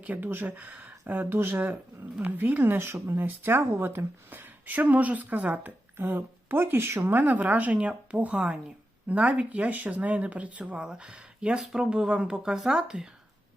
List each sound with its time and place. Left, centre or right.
0.0 s speech: right
0.4 s speech: right
2.7 s speech: right
6.0 s speech: right
7.1 s speech: right
10.8 s speech: centre